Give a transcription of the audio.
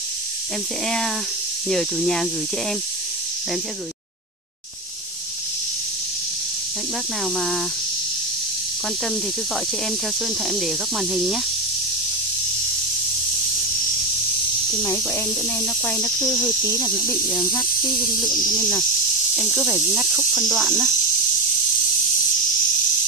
Em sẽ nhờ chủ nhà gửi cho em và em sẽ gửi. Đấy, bác nào mà quan tâm thì cứ gọi cho em theo số điện thoại em để ở góc màn hình nhé. Cái máy của em bữa nay nó quay nó cứ hơi tí là nó bị ngắt cái dung lượng, cho nên là em cứ phải ngắt khúc phân đoạn đó.